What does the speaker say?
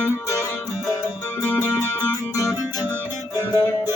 (no speech)